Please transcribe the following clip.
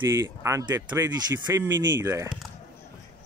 Under 13 femminile.